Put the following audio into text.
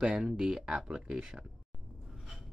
Open the application.